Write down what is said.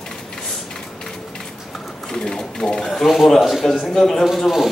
그러게요. 뭐 그런 거를 아직까지 생각을 해본 적은.